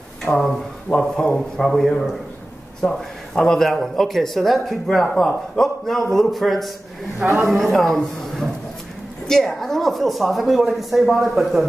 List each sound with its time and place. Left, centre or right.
0.3 s speech: left
0.9 s speech: centre